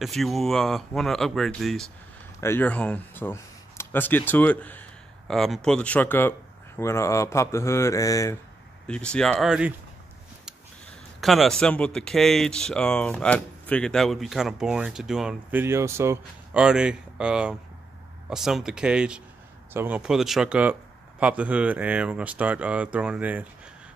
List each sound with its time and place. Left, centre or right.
0.0 s speech: centre
11.1 s speech: centre